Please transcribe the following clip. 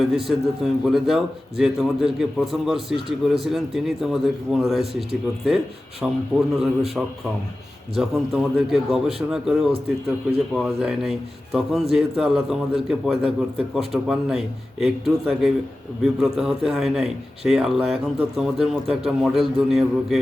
দিচ্ছেন যে তুমি বলে দাও যে তোমাদেরকে প্রথমবার সৃষ্টি করেছিলেন তিনি তোমাদেরকে পুনরায় সৃষ্টি করতে সম্পূর্ণরূপে সক্ষম। যখন তোমাদেরকে গবেষণা করে অস্তিত্ব খুঁজে পাওয়া যায় নাই, তখন যেহেতু আল্লাহ তোমাদেরকে পয়দা করতে কষ্ট পান নাই, একটু তাকে বিব্রত হতে হয় নাই, সেই আল্লাহ এখন তো তোমাদের মতো একটা মডেল দুনিয়ার বুকে।